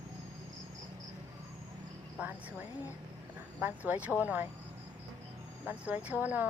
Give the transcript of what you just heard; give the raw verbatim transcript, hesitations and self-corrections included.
บานสวย บานสวยโชว์หน่อย บานสวยโชว์หน่อย